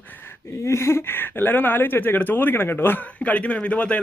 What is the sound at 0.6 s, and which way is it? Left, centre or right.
A man's voice, left.